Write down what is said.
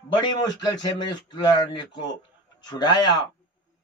बड़ी मुश्किल से मैंने उस क्लारनेट को छुड़ाया।